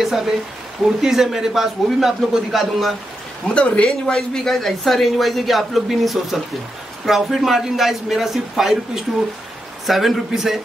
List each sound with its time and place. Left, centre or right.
0.0 s a sound: centre
0.8 s a man's voice: centre
3.4 s a man's voice: left; by 10.6 s centre